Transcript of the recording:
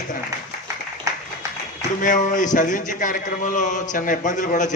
ఇప్పుడు మేము ఈ చదివించే కార్యక్రమంలో చిన్న ఇబ్బందులు కూడా.